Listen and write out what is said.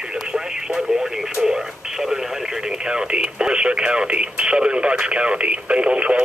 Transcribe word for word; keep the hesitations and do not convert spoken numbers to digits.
A flash flood warning for southern Hunterdon County, Mercer County, southern Bucks County until twelve.